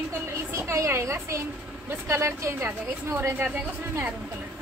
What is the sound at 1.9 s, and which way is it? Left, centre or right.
Speech, right.